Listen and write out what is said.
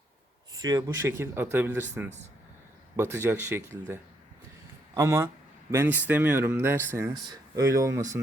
Suya bu şekil atabilirsiniz. Batacak şekilde. Ama ben istemiyorum derseniz, öyle olmasın.